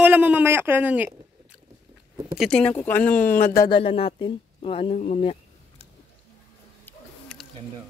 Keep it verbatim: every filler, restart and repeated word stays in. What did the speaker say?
Wala mo mamaya, Kuya Noni. Titingnan ko kung anong madadala natin. O ano, mamaya. Ganda.